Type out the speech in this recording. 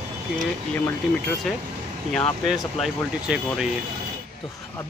कि ये मल्टीमीटर से यहाँ पे supply voltage check हो रही है। तो अभी।